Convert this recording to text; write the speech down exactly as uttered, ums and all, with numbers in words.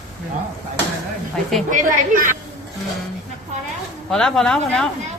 อ๋อใส่ไปเลย ไปสิ เป็นไรพี่ อืม พอแล้ว พอแล้วพอแล้วพอแล้ว